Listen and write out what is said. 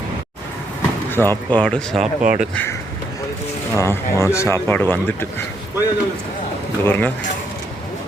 சாப்பாடு சாப்பாடு, சாப்பாடு வந்துட்டு இங்கே பாருங்க.